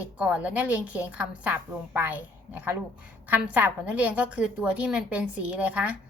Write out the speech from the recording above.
ก่อนแล้วนักเรียนเขียนคำศัพท์ลงไปนะคะลูกคำศัพท์ของนักเรียนก็คือตัวที่มันเป็นสีอะไรคะ?